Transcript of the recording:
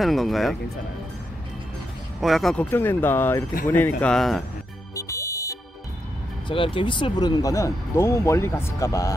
괜찮은 건가요? 네, 괜찮아요. 약간 걱정된다. 이렇게 보내니까. 제가 이렇게 휘슬 부르는 거는 너무 멀리 갔을까봐.